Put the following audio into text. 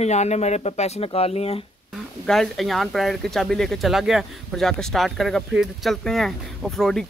अयान ने मेरे पे पैसे निकाल लिए हैं। गाइस अयान प्राइड की चाबी लेके चला गया और जाकर स्टार्ट करेगा, फिर चलते हैं ऑफ रोडिंग।